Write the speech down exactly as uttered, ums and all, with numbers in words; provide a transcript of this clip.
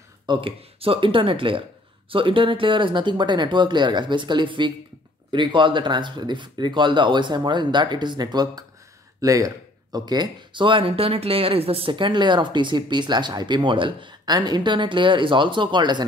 Okay, so internet layer. So internet layer is nothing but a network layer, guys. Basically, if we recall the trans, if recall the O S I model, in that it is network layer. Okay, so an internet layer is the second layer of T C P slash I P model, and internet layer is also called as an